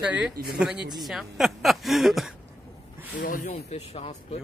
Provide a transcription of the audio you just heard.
Allez, il est magnéticien. Aujourd'hui, on pêche sur un spot.